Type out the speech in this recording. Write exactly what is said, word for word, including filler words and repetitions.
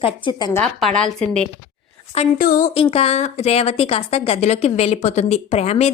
ఖచ్చితంగా పడాల్సిందే అంటూ ఇంకా రేవతి కాస్త గదిలోకి వెళ్ళిపోతుంది. ప్రేమ.